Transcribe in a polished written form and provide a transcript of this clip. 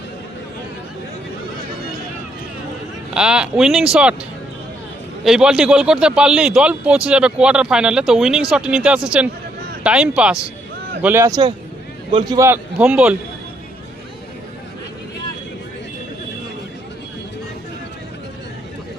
Winning shot, এই বলটি গোল করতে পারলেই দল পৌঁছে যাবে কোয়ার্টার ফাইনালে। তো উইনিং শট নিতে এসেছেন টাইম পাস, গোলে আছে গোলকিপার ভোম্বল।